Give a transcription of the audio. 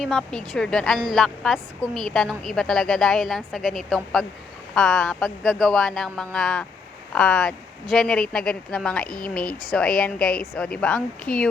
Yung mga picture doon, ang lakas kumita ng iba talaga dahil lang sa ganitong paggagawa ng mga generate na ganito ng mga image. So, ayan guys, o, di ba? Ang cute.